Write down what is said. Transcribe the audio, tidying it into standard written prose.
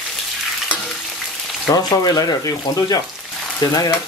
然后稍微来点这个黄豆酱，简单给它。